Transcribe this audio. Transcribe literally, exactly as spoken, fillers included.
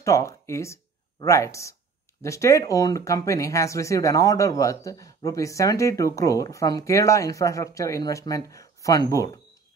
Stock is RITES. The state-owned company has received an order worth rupees seventy-two crore from Kerala Infrastructure Investment Fund Board.